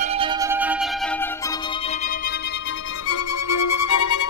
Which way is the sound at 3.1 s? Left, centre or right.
Left.